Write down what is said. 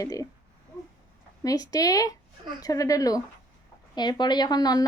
মিষ্টি ছোট ডলু, এরপরে যখন অন্য।